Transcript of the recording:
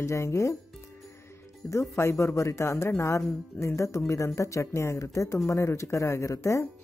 ಜಾಯಂಗೆ. ಇದು ಫೈಬರ್ ಭರಿತ, ಅಂದರೆ ನಾರಿನಿಂದ ತುಂಬಿದಂಥ ಚಟ್ನಿ ಆಗಿರುತ್ತೆ, ತುಂಬಾ ರುಚಿಕರ ಆಗಿರುತ್ತೆ.